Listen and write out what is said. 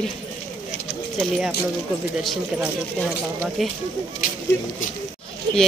चलिए आप लोगों को भी दर्शन करा देते हैं बाबा के। ये।